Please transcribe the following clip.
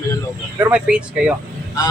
Ng logo. Pero may page kayo.